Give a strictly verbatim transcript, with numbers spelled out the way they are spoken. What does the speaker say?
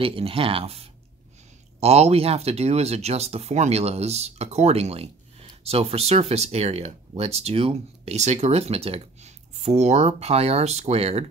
It in half, all we have to do is adjust the formulas accordingly. So for surface area, let's do basic arithmetic. four pi r squared.